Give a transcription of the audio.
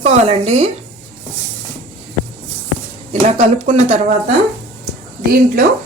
కలుపుకోవాలండి. ఇలా కలుపుకున్న తర్వాత దీంట్లో